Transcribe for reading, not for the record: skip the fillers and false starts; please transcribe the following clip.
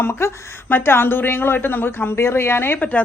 നമുക്ക് മറ്റ് ആന്തൂറിയങ്ങളുമായിട്ട് നമുക്ക് കമ്പയർ ചെയ്യാനേ പറ്റാത്ത.